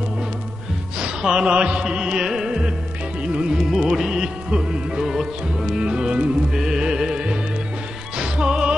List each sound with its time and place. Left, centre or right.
0.9 s music: centre
5.0 s music: centre
5.8 s music: right